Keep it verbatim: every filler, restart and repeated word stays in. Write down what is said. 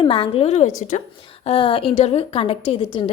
മാംഗ്ലൂർ വെച്ചിട്ടും interview conduct ചെയ്തിട്ടുണ്ട്.